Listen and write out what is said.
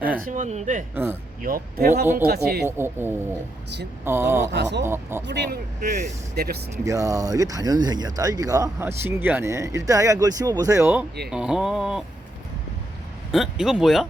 예. 심었는데 옆에 화분까지 넘어가서 뿌리를 내렸습니다. 야, 이게 다년생이야, 딸기가. 아, 신기하네. 일단 하여간 그걸 심어보세요. 예. 어허. 어? 이건 뭐야?